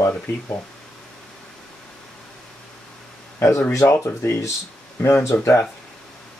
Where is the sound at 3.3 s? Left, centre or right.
Left.